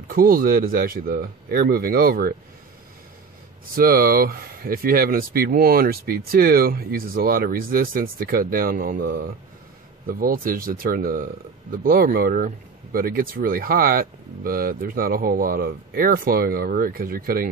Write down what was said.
Cools it is actually the air moving over it. So if you have it in speed 1 or speed 2, it uses a lot of resistance to cut down on the voltage to turn the blower motor, but it gets really hot, but there's not a whole lot of air flowing over it because you're cutting.